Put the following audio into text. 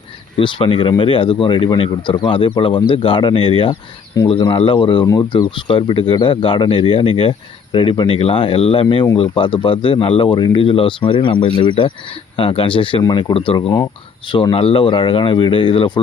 Use பண்ணிக்கிற மாரி அதுக்கும் ரெடி பண்ணி கொடுத்துருக்கோம். அதே போல் வந்து கார்டன் ஏரியா உங்களுக்கு நல்ல ஒரு 100 ஸ்கொயர் ஃபீட்டுக்கு கிட்ட கார்டன் ஏரியா நீங்கள் ரெடி பண்ணிக்கலாம். எல்லாமே உங்களுக்கு பார்த்து பார்த்து நல்ல ஒரு இண்டிவிஜுவல் ஹவுஸ் மாதிரி நம்ம இந்த வீட்டை கன்ஸ்ட்ரக்ஷன் பண்ணி கொடுத்துருக்கோம். ஸோ நல்ல ஒரு அழகான வீடு. இதில் ஃபுல்.